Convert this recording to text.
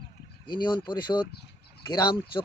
Union পরিষদ, গ্রাম।